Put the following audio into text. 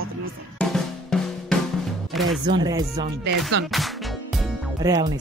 Rezon. Rezon. Rezon. Realni.